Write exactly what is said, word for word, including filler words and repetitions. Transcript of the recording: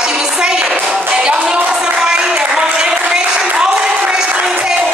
She was saying, if y'all know somebody that wants information, all the information on the table.